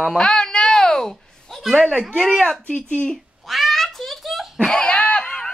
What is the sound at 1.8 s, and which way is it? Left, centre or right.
A woman's voice, centre.